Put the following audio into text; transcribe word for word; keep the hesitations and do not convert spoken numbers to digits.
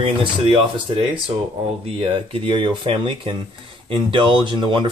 Bringing this to the office today so all the uh, Gidioyo family can indulge in the wonderful.